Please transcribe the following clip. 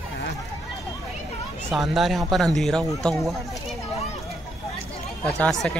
शानदार यहाँ पर अंधेरा होता हुआ 50 सेकंड।